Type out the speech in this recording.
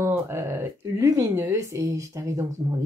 Lumineuse et je t'avais donc demandé.